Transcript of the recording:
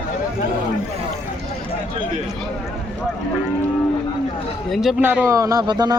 ఏం చెప్పినారు నా పెద్దనా?